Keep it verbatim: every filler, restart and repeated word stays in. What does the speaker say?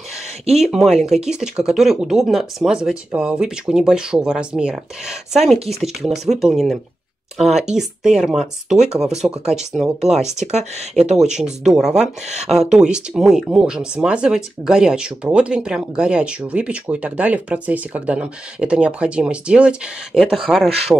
И маленькая кисточка, которой удобно смазывать выпечку небольшого размера. Сами кисточки у нас выполнены из термостойкого высококачественного пластика. Это очень здорово. То есть мы можем смазывать горячую противень, прям горячую выпечку и так далее в процессе, когда нам это необходимо сделать. Это хорошо.